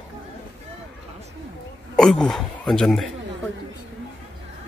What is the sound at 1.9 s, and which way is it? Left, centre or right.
A man's voice, centre.